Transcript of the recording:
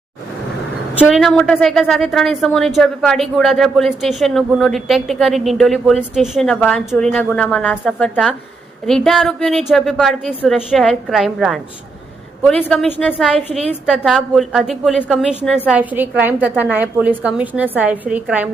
ચોરીના મોટરસાયકલ સાથે ત્રણ ઇસમોને ઝડપી પાડી ગોડાદરા પોલીસ સ્ટેશનનો ગુનો ડિટેક્ટ કરી ડિંડોલી પોલીસ સ્ટેશનના વાહન ચોરીના ગુનામાં નાસતા ફરતા રીઢા આરોપીઓને ઝડપી પાડતી સુરત શહેર crime branch. Police commissioner સાહેબ શ્રી તથા અધિક પોલીસ કમિશનર સાહેબ શ્રી ક્રાઇમ તથા નાયબ પોલીસ કમિશનર સાહેબ શ્રી ક્રાઇમ.